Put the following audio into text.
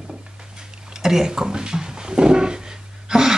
Rieccomi.